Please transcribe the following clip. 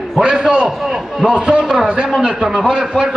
Por eso nosotros hacemos nuestro mejor esfuerzo.